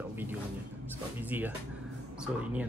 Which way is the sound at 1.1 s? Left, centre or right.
Centre.